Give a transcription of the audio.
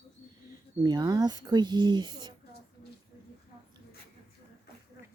М'яско їсть.